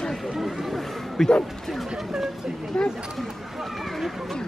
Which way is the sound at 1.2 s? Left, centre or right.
Centre.